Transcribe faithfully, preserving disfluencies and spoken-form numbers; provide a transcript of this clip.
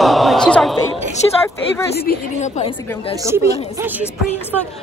Like, she's our favorite. She's our favorite. She be eating up on Instagram, guys. She be, and she's pretty as fuck.